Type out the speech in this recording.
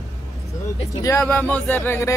Ya vamos de regreso.